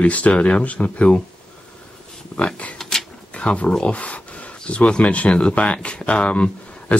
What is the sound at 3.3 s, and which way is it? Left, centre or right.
Speech, left.